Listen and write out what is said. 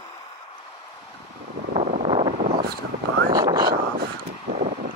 Auf dem weichen Schaf.